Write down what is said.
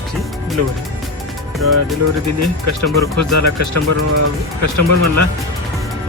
Delivery. तर delivery दिली, customer खुश झाला. कस्टमर म्हणला.